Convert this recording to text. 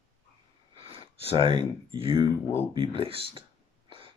Saying, you will be blessed.